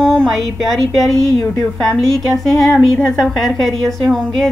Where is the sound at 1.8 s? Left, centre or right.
Centre.